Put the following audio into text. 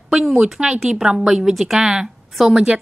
ពេញមួយថ្ងៃទី8វិច្ឆិកា។ សូមបញ្ជាក់។